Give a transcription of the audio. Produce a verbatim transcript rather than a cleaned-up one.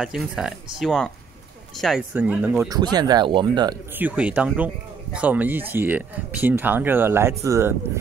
精彩，希望下一次你能够出现在我们的聚会当中，和我们一起品尝这个来自。